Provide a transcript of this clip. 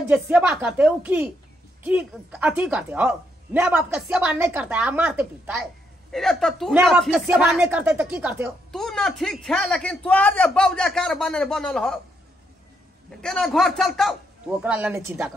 जे सेवा करते ओ की की अथी करते हो? My बाप के सेवा नहीं करता है, मारते पीटता है। अरे तो तू my बाप के सेवा नहीं करते तो की करते हो? तू ना ठीक छै, लेकिन तोहर जे बहू जकार बनल हो तेना घर चलतौ। तू ओकरा ला नहीं चिंता कर।